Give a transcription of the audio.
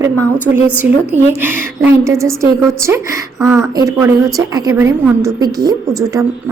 মাও চলে এসেছিলো, দিয়ে লাইনটা জাস্ট এগোচ্ছে। এরপরে হচ্ছে একেবারে মণ্ডপে গিয়ে পুজোটা।